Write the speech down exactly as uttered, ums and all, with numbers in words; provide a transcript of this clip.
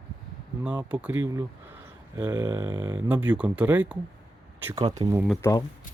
на покрівлю. Е, наб'ю контррейку, чекатиму метал.